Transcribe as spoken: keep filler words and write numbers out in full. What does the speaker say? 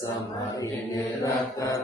สมาอิเนรัก